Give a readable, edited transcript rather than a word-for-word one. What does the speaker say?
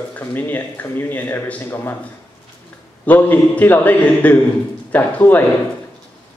Communion every single month. โลหิตที่เราได้ดื่มจากถ้วย